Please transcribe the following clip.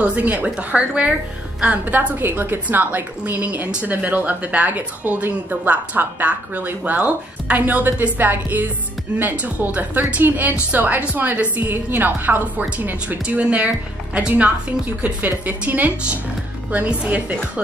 Closing it with the hardware, but that's okay. Look, it's not like leaning into the middle of the bag. It's holding the laptop back really well. I know that this bag is meant to hold a 13-inch, so I just wanted to see, you know, how the 14-inch would do in there. I do not think you could fit a 15-inch. Let me see if it closes.